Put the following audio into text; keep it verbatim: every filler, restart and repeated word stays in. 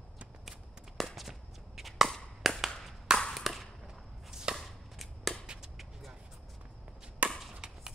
You got it.